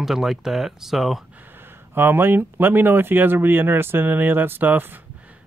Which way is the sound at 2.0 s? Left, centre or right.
Right.